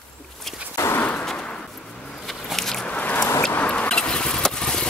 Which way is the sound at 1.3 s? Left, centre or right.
Centre.